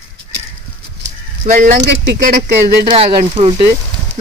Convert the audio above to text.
വെള്ളം കെട്ടിക്കിടക്കരുത് dragon fruit.